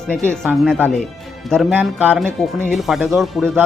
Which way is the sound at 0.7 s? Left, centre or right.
Centre.